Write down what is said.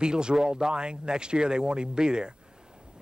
Beetles are all dying. Next year they won't even be there.